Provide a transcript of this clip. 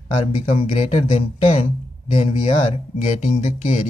are become greater than 10, then we are getting the carry.